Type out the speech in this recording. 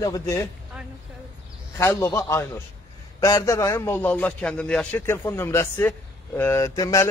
Xəlilova Aynur. Bərdə rayon Mollalılar kəndində yaşayır. Telefon nömrəsi deməli.